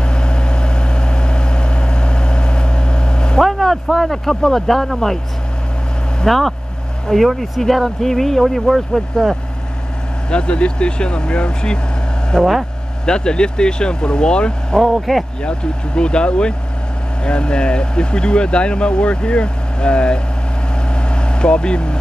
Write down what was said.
Why not find a couple of dynamites? No? You only see that on TV? Only works with the... That's the lift station of Miramichi. The what? That's the lift station for the water. Oh, okay. Yeah, to go that way. And if we do a dynamite work here, probably.